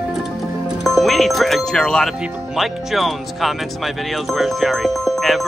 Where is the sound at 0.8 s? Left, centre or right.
Centre.